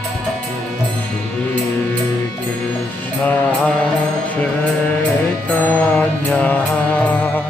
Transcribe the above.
Shri Krishna Chaitanya.